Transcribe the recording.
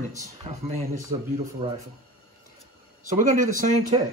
Oh man, this is a beautiful rifle. So we're going to do the same test.